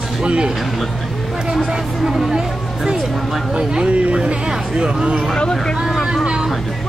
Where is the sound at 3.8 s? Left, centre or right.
Right.